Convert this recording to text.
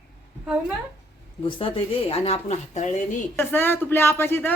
हो ना. भुसतात ते आणि आपण हाताळले नाही तसं तुपल्या आपाची तर.